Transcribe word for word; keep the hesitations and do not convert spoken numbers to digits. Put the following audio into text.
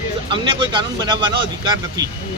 અમને કોઈ કાનૂન બનાવવાનો અધિકાર નથી.